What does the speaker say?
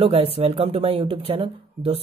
Hello guys, welcome to my YouTube channel. दोस्तों।